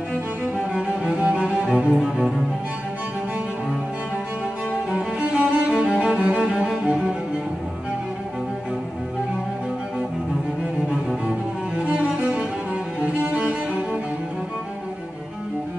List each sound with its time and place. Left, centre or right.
1.0 s cello: right
4.9 s music: centre
11.9 s cello: right
13.0 s music: right